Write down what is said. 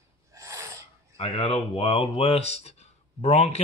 I got a Wild West Bronco.